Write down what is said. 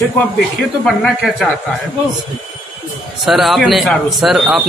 को आप देखिए तो बनना क्या चाहता है वो। सर आपने।